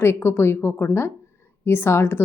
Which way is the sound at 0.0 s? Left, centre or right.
Left.